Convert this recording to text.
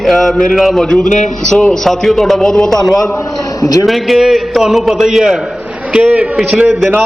میرے نال موجود نیں۔ سو ساتھیو، تہاڈا بہت بہت دھنواد۔ جیویں کہ تہانوں پتہ ہی ہے کہ پچھلے دناں